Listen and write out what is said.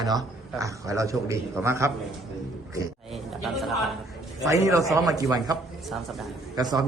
เนาะอ่ะขอให้เราโชคดีขอบคุณมากครับโอเค ไปจากการสารคามครับ ไฟต์นี้เราซ้อมมากี่วันครับ 3 สัปดาห์ ก็ซ้อม